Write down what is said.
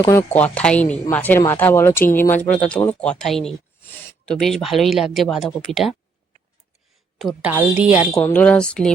কোনো কথাই নেই। মাছের মাথা বলো, চিংড়ি মাছ বলো, তার তো কোনো কথাই নেই। তো বেশ ভালোই লাগছে বাঁধাকপিটা। তো ডাল দিয়ে আর গন্ধরাজ।